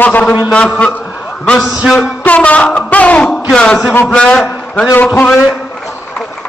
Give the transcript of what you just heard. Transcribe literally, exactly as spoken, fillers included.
En deux mille neuf, Monsieur Thomas Barouk, s'il vous plaît, venez retrouver.